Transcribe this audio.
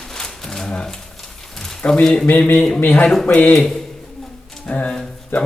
ก็มีให้ทุกปี จะ